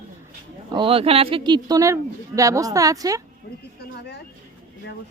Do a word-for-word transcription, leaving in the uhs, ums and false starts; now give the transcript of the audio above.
ও, এখানে আজকে কীর্তনের ব্যবস্থা আছে।